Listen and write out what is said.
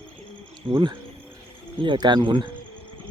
หมุน นี่อาการหมุน